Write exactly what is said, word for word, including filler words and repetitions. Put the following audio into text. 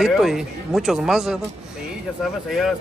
Y muchos más, ¿verdad? Sí, ya sabes, allá.